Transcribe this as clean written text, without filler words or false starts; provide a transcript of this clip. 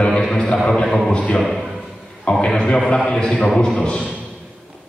Lo que es nuestra propia combustión, aunque nos veo frágiles y robustos.